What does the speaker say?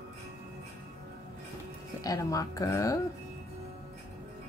So add a marker.